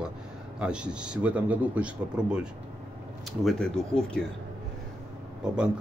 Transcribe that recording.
А в этом году хочется попробовать в этой духовке по банкам.